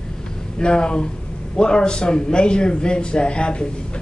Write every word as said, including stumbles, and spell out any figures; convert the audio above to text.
Now, what are some major events that happened?